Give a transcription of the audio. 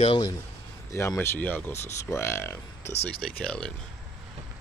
Catalina. Y'all make sure y'all go subscribe to 6 Day Catalina.